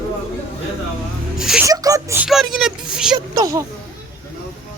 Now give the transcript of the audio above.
Fişek atmışlar yine, bir fişek daha.